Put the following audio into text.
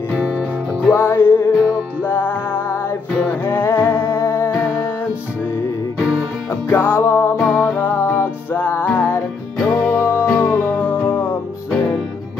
A quiet life, a handshake of carbon monoxide and no alarms and.